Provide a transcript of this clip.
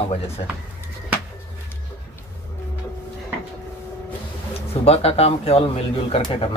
बजे से। सुबह का काम केवल मिलजुल करके करना।